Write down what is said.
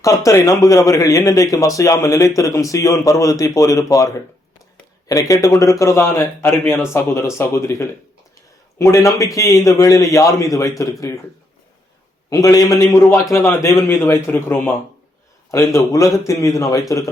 கர்த்தரை நம்புகிறவர்கள் என்னென்றைக்கும் அசையாமல் நிலைத்திருக்கும் சீயோன் பர்வதத்தை போல் இருப்பார்கள். என்னை கேட்டுக்கொண்டிருக்கிறதான அருமையான சகோதர சகோதரிகளே, உங்களுடைய நம்பிக்கையை இந்த வேளையில யார் மீது வைத்திருக்கிறீர்கள்? உங்களையும் என்னையும் உருவாக்கினதான தேவன் மீது வைத்திருக்கிறோமா? அல்லது இந்த உலகத்தின் மீது நான் வைத்திருக்கிற?